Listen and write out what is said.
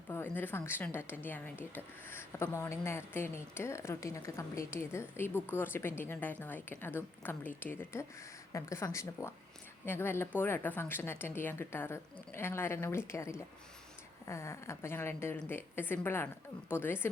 അപ്പോൾ ഇന്നൊരു ഫംഗ്ഷൻ ഉണ്ട് അറ്റൻഡ് ചെയ്യാൻ വേണ്ടിയിട്ട്. അപ്പോൾ മോർണിംഗ് നേരത്തെ എണീറ്റ് റൊട്ടീനൊക്കെ കംപ്ലീറ്റ് ചെയ്ത്, ഈ ബുക്ക് കുറച്ച് പെൻഡിങ് ഉണ്ടായിരുന്നു വായിക്കാൻ, അതും കംപ്ലീറ്റ് ചെയ്തിട്ട് നമുക്ക് ഫംഗ്ഷന് പോവാം. ഞങ്ങൾക്ക് വല്ലപ്പോഴും കേട്ടോ ഫംഗ്ഷൻ അറ്റൻഡ് ചെയ്യാൻ കിട്ടാറ്, ഞങ്ങളാരും അങ്ങനെ വിളിക്കാറില്ല. അപ്പോൾ ഞങ്ങൾ രണ്ടുപേരും സിമ്പിളാണ്, പൊതുവേ.